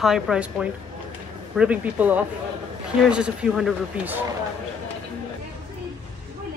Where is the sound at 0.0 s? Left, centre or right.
Centre.